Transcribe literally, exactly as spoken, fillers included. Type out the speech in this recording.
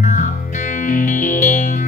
(no speech)